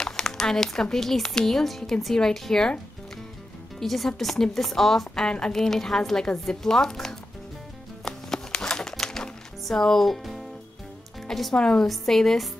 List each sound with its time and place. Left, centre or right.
0.0 s crumpling: centre
0.9 s a woman's voice: centre
3.8 s a woman's voice: centre
5.2 s a woman's voice: centre
5.5 s a woman's voice: centre
8.0 s music: centre
11.2 s speech: centre
11.5 s a woman's voice: centre